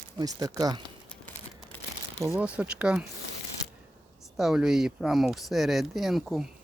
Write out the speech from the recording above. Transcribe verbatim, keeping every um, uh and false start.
Ось така полосочка. Ставлю її прямо в серединку.